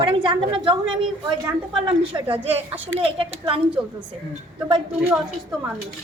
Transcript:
আমি জানতাম না, যখন আমি ওই জানতে পারলাম বিষয়টা যে আসলে এটা একটা প্ল্যানিং চলতেছে। তো ভাই তুমি অসুস্থ মানুষ।